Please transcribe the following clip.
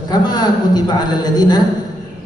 Kama kutiba alal ladzina.